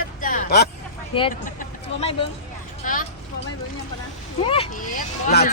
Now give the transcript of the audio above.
ฮะ เฮ็ด บ่ไม่เบิ้ง ฮะ บ่ไม่เบิ้งยังปะนะ ล่า